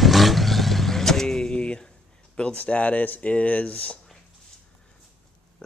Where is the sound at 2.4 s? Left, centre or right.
Left.